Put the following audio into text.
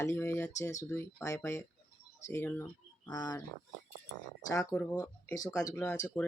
খালি হয়ে যাচ্ছে শুধুই পায়ে পায়ে, সেই জন্য। আর চা করব, এসব কাজগুলো আছে করে।